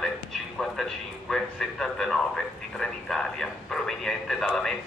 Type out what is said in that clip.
5579 di Trenitalia, proveniente da Lamezia.